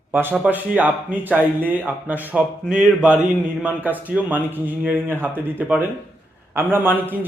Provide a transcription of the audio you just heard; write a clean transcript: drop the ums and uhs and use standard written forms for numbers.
পাশাপাশি আপনি চাইলে আপনার স্বপ্নের বাড়ির নির্মাণ কাজটিও মানিক ইঞ্জিনিয়ারিংয়ের হাতে দিতে পারেন। আমরা মানিক।